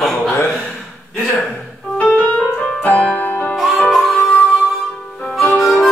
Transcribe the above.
Panowie. Jedziemy.